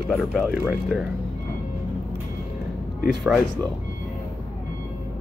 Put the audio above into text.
Better value right there. These fries though.